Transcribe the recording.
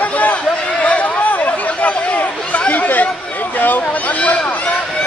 Keep it. There you go.